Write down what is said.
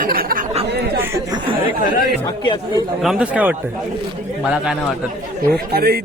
रामदास, काय वाटतंय? मला काय नाही वाटत. ओके.